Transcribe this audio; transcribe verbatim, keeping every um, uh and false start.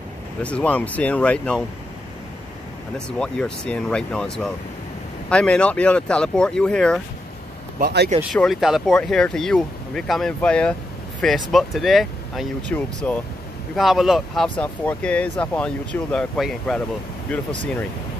This is what I'm seeing right now, and this is what you're seeing right now as well. I may not be able to teleport you here, but I can surely teleport here to you. We're coming via Facebook today and YouTube, so you can have a look. Have some four Ks up on YouTube that are quite incredible. Beautiful scenery.